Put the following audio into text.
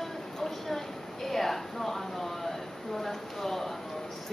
オーシャンエアのプロダクト。